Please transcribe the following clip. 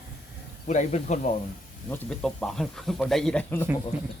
ผู้ใดเป็นคนเว้า หนูสิไปตบปาก บ่ได้อีใดเนาะ